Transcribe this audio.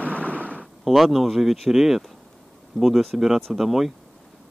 Ладно, уже вечереет. Буду я собираться домой.